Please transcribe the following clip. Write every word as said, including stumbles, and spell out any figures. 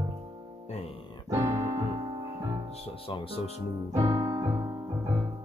And mm, mm, this song is so smooth.